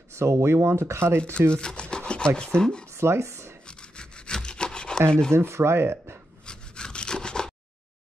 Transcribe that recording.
So we want to cut it to like thin slice and then fry it.